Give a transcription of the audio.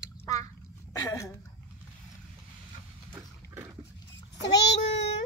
Swing.